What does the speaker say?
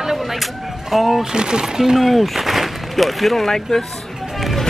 Oh, some Tostitos. Yo, if you don't like this,